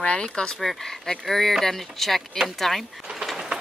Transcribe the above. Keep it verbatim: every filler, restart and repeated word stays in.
Ready, because we're like earlier than the check-in time.